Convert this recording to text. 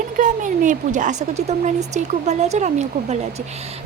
গ্রামের মেয়ে পূজা। আশা করছি তোমরা নিশ্চয়ই খুব ভালো আছো আর আমিও খুব ভালো আছি।